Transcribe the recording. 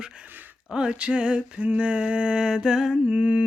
Acep neden?